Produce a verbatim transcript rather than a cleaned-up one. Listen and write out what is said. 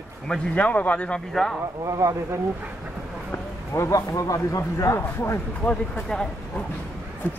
On m'a dit viens, on va voir des gens bizarres. On va, on va voir des amis. On va voir, on va voir des gens bizarres. Trois extraterrestres.